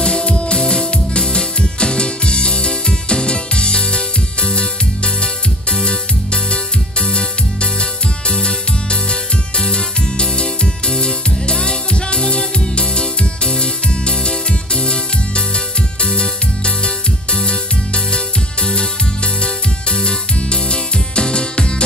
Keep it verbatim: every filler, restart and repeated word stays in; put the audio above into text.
Ay, ay, ay, mi.